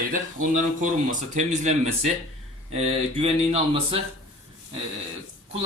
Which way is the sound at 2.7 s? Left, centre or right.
Centre.